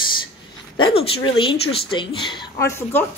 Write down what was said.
That looks really interesting. I forgot.